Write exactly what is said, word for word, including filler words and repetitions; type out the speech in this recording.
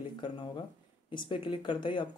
Click करना होगा। इस पर क्लिक करते ही आपको।